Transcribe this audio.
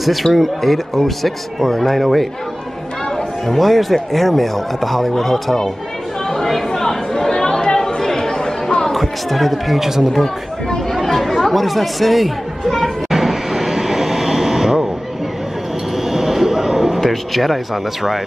Is this room 806 or 908? And why is there airmail at the Hollywood Hotel? Quick, study the pages on the book. What does that say? Oh. There's Jedis on this ride.